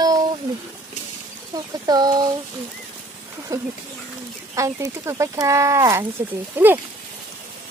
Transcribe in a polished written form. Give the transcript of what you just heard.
Ang twi tukui paikha, hinwi sadi. Ini.